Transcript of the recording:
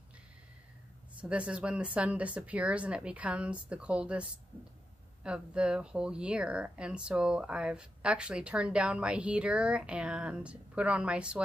So this is when the sun disappears and it becomes the coldest of the whole year. And so I've actually turned down my heater and put on my sweater.